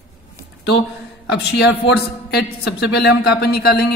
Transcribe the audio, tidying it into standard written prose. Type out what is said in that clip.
तो अब shear force at सबसे पहले हम कहाँ पे निकालेंगे?